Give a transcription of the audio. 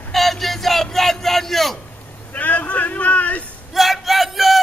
Engines are brand, brand new. That's nice. Brand, brand new.